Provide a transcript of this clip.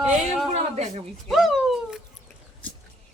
এইরকম করে আবার দেখাবি।